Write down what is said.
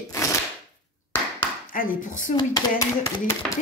Allez, pour ce week-end, les